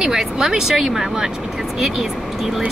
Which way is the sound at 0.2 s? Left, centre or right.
Centre.